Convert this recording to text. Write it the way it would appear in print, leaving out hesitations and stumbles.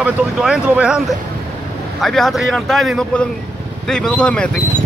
Todito adentro los viajantes. Hay viajantes que llegan tarde y no pueden. Dime, ¿dónde se meten?